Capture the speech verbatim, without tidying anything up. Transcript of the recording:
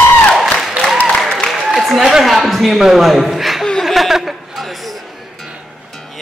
It's never happened to me in my life.